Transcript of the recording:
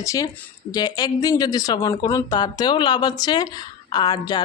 যে একদিন যদি শ্রবণ করুন তাতেও লাভ আছে, আর যার।